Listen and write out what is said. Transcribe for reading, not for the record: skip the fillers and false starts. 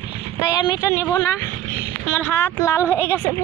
তাই আমি এটা নেব না। আমার হাত লাল হয়ে গেছে।